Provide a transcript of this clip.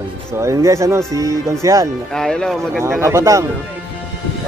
So ayun guys, ano, si Konsehal. Hello, magandang Kapatang.